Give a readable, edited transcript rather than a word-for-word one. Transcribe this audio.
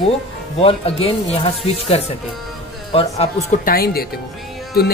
वो ball again यहाँ switch कर सके और आप उसको टाइम देते हो। तो।